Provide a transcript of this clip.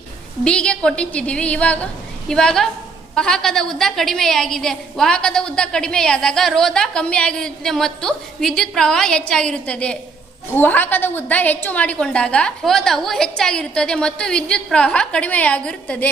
ಬಿಗೆ ಕೊಟ್ಟಿದ್ದೀವಿ. ಇವಾಗ ವಾಹಕದ ಉದ್ದ ಕಡಿಮೆಯಾಗಿದೆ. ವಾಹಕದ ಉದ್ದ ಕಡಿಮೆಯಾದಾಗ ರೋಧ ಕಮ್ಮಿಯಾಗಿರುತ್ತದೆ ಮತ್ತು ವಿದ್ಯುತ್ ಪ್ರವಾಹ ಹೆಚ್ಚಾಗಿರುತ್ತದೆ. ವಾಹಕದ ಉದ್ದ ಹೆಚ್ಚು ಮಾಡಿಕೊಂಡಾಗ ರೋಧವು ಹೆಚ್ಚಾಗಿರುತ್ತದೆ ಮತ್ತು ವಿದ್ಯುತ್ ಪ್ರವಾಹ ಕಡಿಮೆಯಾಗಿರುತ್ತದೆ.